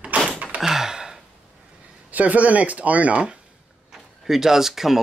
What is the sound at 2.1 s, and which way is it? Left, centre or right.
Speech, right.